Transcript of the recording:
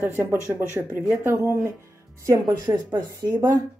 Всем большой-большой привет огромный. Всем большое спасибо.